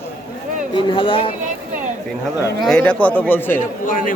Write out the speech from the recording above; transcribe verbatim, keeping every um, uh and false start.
তিন হাজার। তিন হাজার। এইটা কত বলছে?